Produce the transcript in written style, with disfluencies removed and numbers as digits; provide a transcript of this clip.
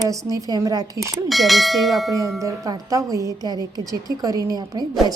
ગેસની ફ્લેમ રાખીશું જ્યારે સેવ આપણે અંદર પાડતા હોઈએ ત્યારે, કે જેથી કરીને આપણે દાઝી.